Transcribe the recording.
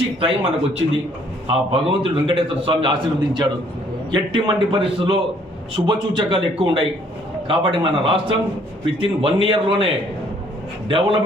Time మనకు వచ్చింది. ఆ భగవంతుడు వెంకటేశ్వర స్వామి ఆశీర్వదించాడు. ఎట్టి మంటి పరిస్థితుల్లో శుభసూచకాలు ఎక్కువ ఉన్నాయి. కాబట్టి మన రాష్ట్రం వితిన్ 1 ఇయర్లోనే డెవలప్మెంట్.